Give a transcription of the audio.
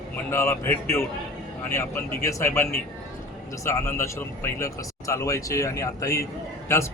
मंडळाला भेट देऊन आणि आपण दिघे साहेबांनी जसं आनंद आश्रम पहिलं कसं चालवायचे आणि आताही त्याच.